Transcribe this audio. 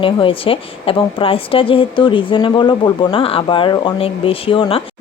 হয়েছে এবং প্রাইসটা যেহেতু রিজনেবলও বলবো না, আবার অনেক বেশিও না।